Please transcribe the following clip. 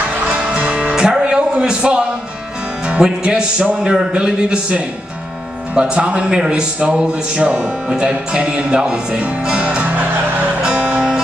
Karaoke was fun, with guests showing their ability to sing. But Tom and Mary stole the show with that Kenny and Dolly thing.